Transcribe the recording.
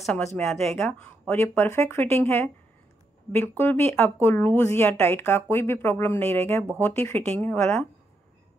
समझ में आ जाएगा। और ये परफेक्ट फिटिंग है, बिल्कुल भी आपको लूज़ या टाइट का कोई भी प्रॉब्लम नहीं रहेगा, बहुत ही फिटिंग वाला।